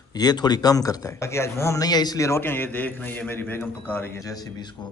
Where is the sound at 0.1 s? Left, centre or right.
Centre.